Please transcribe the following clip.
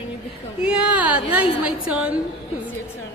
Yeah, now it's my turn. It's your turn.